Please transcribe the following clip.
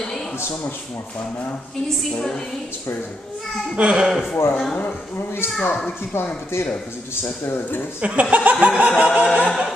He's so much more fun now. Can you sing for Lily? It's crazy. Before, remember we used to call, we keep calling him Potato because he just sat there like this. He didn't cry.